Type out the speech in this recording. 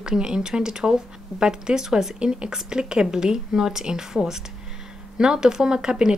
In 2012, but this was inexplicably not enforced. Now the former cabinet